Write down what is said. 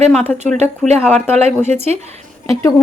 মাথার চুলটা খুলে হাওয়ার তলায় বসেছি একটু।